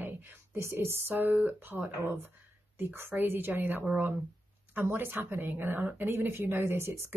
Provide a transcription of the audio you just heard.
This is so part of the crazy journey that we're on and what is happening. And even if you know this, it's